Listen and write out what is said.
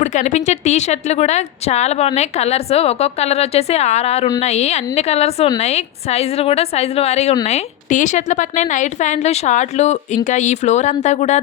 ఇప్పుడు కనిపించే టీ షర్ట్లు కూడా చాలా బాగున్నాయి. కలర్స్ ఒక్కొక్క కలర్ వచ్చేసి 6 6 ఉన్నాయి. అన్ని కలర్స్ ఉన్నాయి. సైజులు కూడా సైజుల వారీగా ఉన్నాయి. టీ షర్ట్ల పక్కనే నైట్ ప్యాంట్లు, షార్ట్లు, ఇంకా ఈ ఫ్లోర్ అంతా కూడా.